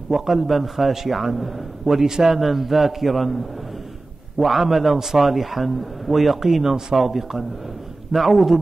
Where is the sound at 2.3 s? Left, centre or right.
Centre.